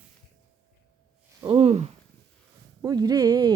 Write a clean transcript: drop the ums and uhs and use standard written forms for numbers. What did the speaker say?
어우, 뭐 이래.